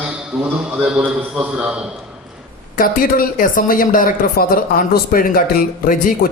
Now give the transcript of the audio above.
ദൂതും അതേപോലെ ക്രിസ്മസ് ഗ്രാമവും. Cathedral SMYM director father Andrews Pezhunkattil, Reji.